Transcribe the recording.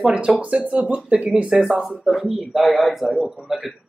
つまり直接物的に生産するために大愛財をこんだけ。